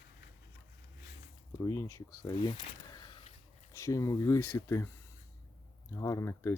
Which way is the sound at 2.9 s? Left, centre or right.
Centre.